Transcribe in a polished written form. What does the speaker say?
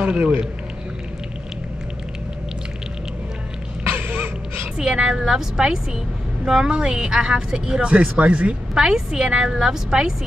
Out of the way. And I love spicy. Normally I have to eat a Say spicy? Spicy, and I love spicy.